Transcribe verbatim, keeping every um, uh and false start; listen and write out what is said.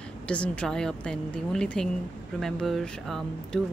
doesn't dry up. Then the only thing, remember, um, do